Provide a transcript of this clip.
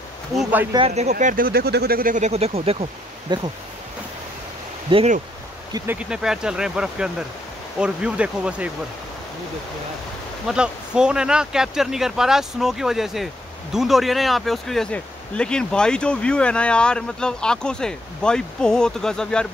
ओ भाई पैर देखो, पैर देखो, देखो देखो देखो देखो देखो देखो देखो देखो, देख रहे हो कितने कितने पैर चल रहे हैं बर्फ के अंदर। और व्यू देखो बस एक बार, व्यू देखो यार। मतलब फोन है ना कैप्चर नहीं कर पा रहा स्नो की वजह से, धुंध हो रही है ना यहाँ पे उसकी वजह से। लेकिन भाई जो व्यू है ना यार, मतलब आंखों से भाई बहुत गजब यार।